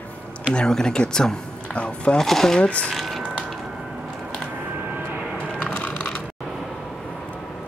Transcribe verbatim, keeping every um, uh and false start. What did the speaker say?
And then we're gonna get some alfalfa pellets.